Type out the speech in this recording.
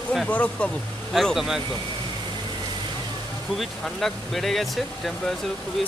বরফ পাবো। একদম একদম, খুবই ঠান্ডা বেড়ে গেছে, টেম্পারেচারও খুবই।